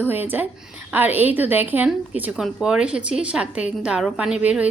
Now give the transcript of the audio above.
হয়ে যায়। আর এই তো দেখেন কিছুক্ষণ পর এসেছি, শাক থেকে কিন্তু আরও পানি বের হয়েছে।